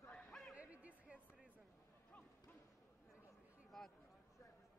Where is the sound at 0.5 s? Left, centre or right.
Right.